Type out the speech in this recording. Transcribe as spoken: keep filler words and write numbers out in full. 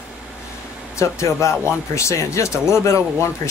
It's up to about one percent, just a little bit over one percent.